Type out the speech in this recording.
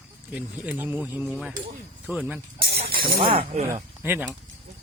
เอิ้นหีหมู หีหมูมา โทษมัน มา เออ เฮ็ดหยัง